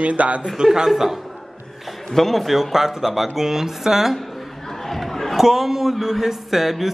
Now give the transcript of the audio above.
Intimidades do casal. Vamos ver o quarto da bagunça. Como o Lu recebe os